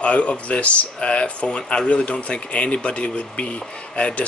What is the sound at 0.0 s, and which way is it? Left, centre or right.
Speech, left.